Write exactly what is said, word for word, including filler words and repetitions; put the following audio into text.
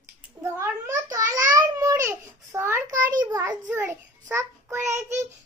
ধর্মতলার মোড়ে সরকারি বাস ধরে সব করে।